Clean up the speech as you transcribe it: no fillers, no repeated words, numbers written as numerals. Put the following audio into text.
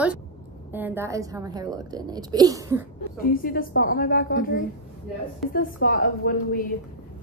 And that is how my hair looked in HB. Do you see the spot on my back, Audrey? Yes. It's the spot of when we